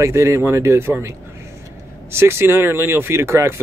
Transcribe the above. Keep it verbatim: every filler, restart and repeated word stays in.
Like they didn't want to do it for me. sixteen hundred lineal feet of crack fill.